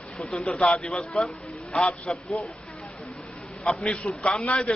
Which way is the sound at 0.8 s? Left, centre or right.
Centre.